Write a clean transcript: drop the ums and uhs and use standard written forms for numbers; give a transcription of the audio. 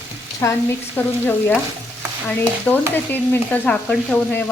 छान मिक्स करून घेऊया आणि 2 ते 3 मिनटं झाकण ठेवून हे.